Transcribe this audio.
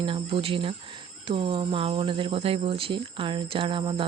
না, বুঝি না। তো মা বোনেদের কথাই বলছি। আর যারা আমার।